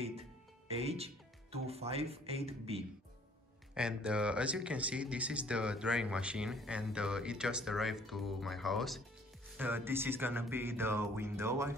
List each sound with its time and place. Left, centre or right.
0.7 s speech: centre
3.7 s speech: centre